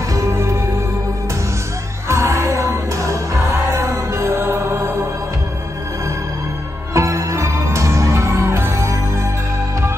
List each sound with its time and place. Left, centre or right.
0.1 s music: right
2.0 s music: right
6.9 s music: right